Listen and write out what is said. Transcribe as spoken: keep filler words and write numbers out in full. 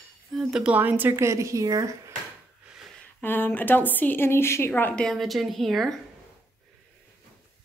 Uh, the blinds are good here. Um, I don't see any sheetrock damage in here.